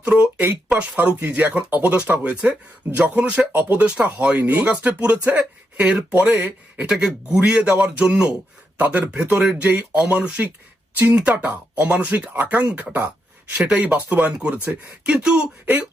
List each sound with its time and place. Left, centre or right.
0.0 s a man's voice: centre
6.3 s speech: right
6.8 s a man's voice: centre
13.5 s a man's voice: centre